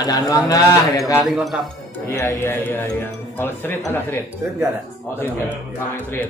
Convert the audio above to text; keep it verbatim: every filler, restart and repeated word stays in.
Ada doang dah, ya kan. Penting lengkap. Iya iya iya iya. Kalau serit ada serit? Serit nggak ada? Oh, serit nggak ada. Sama yang serit.